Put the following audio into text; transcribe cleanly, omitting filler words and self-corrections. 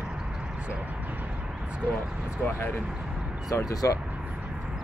So let's go ahead and start this up.